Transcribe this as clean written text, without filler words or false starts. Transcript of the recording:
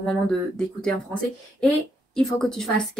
Moment d'écouter en français. Et il faut que tu fasses.